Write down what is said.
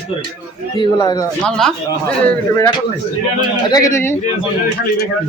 কি গুলা মাল না? দেখি দেখি।